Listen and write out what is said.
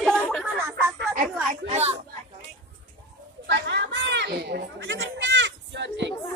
Kelompok mana? Satu atau dua? Mana?